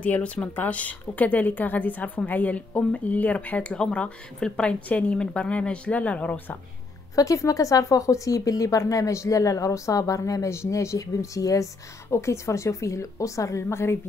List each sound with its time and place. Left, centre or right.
0.0 s speech: centre
7.2 s speech: left